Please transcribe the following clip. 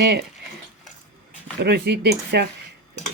Не розійдеться.